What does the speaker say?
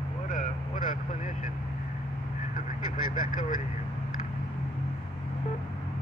What a clinician. Anyway, back over to you.